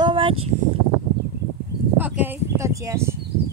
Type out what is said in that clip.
Okej, to tiež.